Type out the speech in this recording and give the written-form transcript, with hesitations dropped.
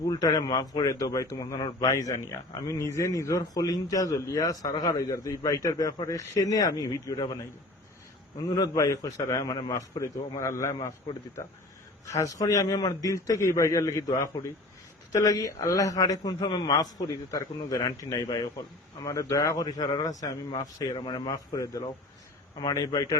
ভুলটারে মাফ করে দেও ভাই, তুমার ভাই জানিয়া। আমি নিজে নিজর কলিঞ্জা জ্বলিয়া ছারখার অই যার, এই ভাইটার ব্যাপারে কেনে আমি ভিডিওটা বানাইলাম। অনুরোধ ভাই অকল, সারায় আমারে মাফ করে দেও, আমার আল্লায় মাফ করে দিতা। খাস করি আমি আমার দিল থাকি এই ভাইটার লাগি দোয়া করি। কিতা লাগি আল্লায় কারে কুন সময় মাফ করি দে তার কুনু গ্যারান্টি নাই ভাই অকল। আমারে দয়া করি সারার কাছে আমি মাফ চাই, আর আমারে মাফ করে দিলাও। আমার এই ভাইটার।